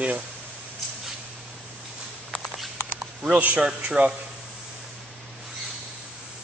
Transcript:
Real sharp truck.